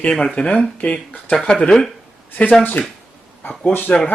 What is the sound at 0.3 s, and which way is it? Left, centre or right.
Speech, centre.